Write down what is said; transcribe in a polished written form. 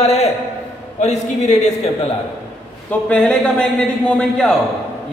है और इसकी भी radius capital R है, तो पहले का मैग्नेटिक मोमेंट क्या होगा?